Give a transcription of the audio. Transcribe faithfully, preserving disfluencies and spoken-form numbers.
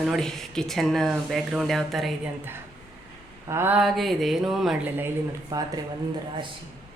ನೋಡಿ, kitchen background ಯಾವ ಥರ ಇದೆ ಅಂತ. ಹಾಗೆ ಇದೆ, ಏನೂ ಮಾಡಲಿಲ್ಲ. ಇಲ್ಲಿ ನೋಡಿ, ಪಾತ್ರೆ ಒಂದು ರಾಶಿ.